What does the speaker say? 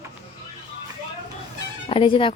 আর এই যে দেখো।